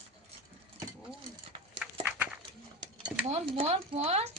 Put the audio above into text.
বল বল বল।